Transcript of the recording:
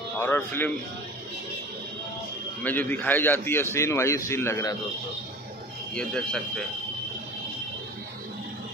Horror film में जो दिखाई जाती है सीन, वही सीन लग रहा है दोस्तों, ये देख सकते हैं।